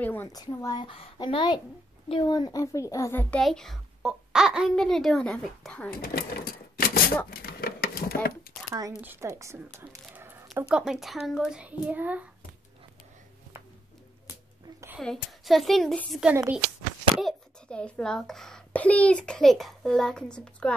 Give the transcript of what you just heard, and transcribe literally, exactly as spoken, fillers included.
Every once in a while. I might do one every other day. Or I, I'm gonna do one every time. Not every time, just like sometimes. I've got my tangles here. Okay, so I think this is gonna be it for today's vlog. Please click like and subscribe.